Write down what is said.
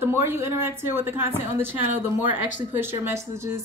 The more you interact here with the content on the channel, the more I actually push your messages.